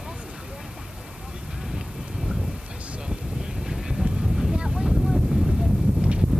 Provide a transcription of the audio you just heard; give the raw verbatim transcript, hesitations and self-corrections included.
That was one.